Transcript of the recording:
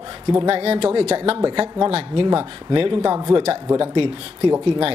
Thì một ngày em cho có thể chạy 5-7 khách ngon lành, nhưng mà nếu chúng ta vừa chạy vừa đăng tin thì có khi ngày.